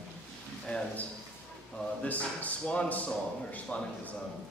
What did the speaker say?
And this swan song, or Schwanengesang,